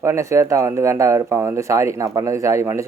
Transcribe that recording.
உடனே ஸ்வேதா வந்து வேண்டாம் இருப்பான் வந்து சாரி நான் பண்ணது சாரி மன்னிச்சு.